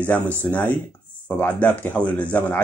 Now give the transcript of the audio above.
النظام الثنائي، فبعد ذاك تحول للنظام.